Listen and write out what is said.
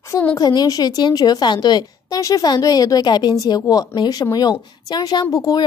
父母肯定是坚决反对，但是反对也对改变结果没什么用。江山不顾。